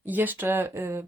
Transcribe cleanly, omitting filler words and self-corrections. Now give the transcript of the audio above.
Jeszcze